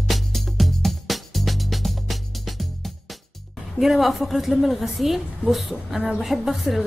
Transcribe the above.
جينا بقى فقرة لم الغسيل. بصوا أنا بحب اغسل.